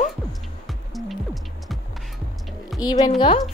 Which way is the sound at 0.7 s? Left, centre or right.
Centre.